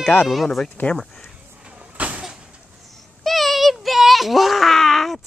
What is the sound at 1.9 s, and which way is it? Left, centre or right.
Vehicle, right.